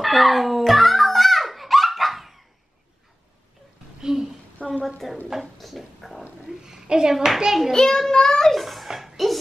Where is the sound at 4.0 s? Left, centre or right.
Centre.